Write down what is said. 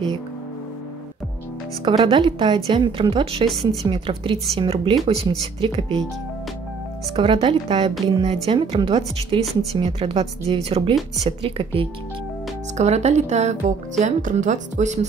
Сковорода литая диаметром 26 см, 37 рублей 83 копейки. Сковорода литая блинная диаметром 24 см, 29 рублей 53 копейки. Сковорода литая вок диаметром 28